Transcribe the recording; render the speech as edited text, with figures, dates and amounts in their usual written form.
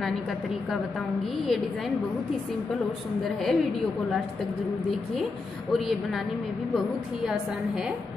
बनाने का तरीका बताऊंगी। ये डिज़ाइन बहुत ही सिंपल और सुंदर है, वीडियो को लास्ट तक जरूर देखिए और ये बनाने में भी बहुत ही आसान है।